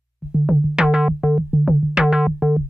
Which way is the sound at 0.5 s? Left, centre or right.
Right.